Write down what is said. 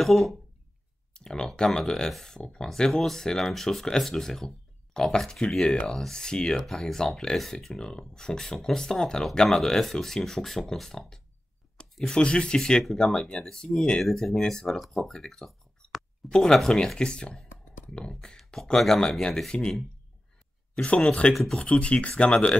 0, alors gamma de f au point 0, c'est la même chose que f de 0. En particulier, si par exemple f est une fonction constante, alors gamma de f est aussi une fonction constante. Il faut justifier que gamma est bien défini et déterminer ses valeurs propres et vecteurs propres. Pour la première question, donc, pourquoi gamma est bien défini? Il faut montrer que pour tout x, gamma de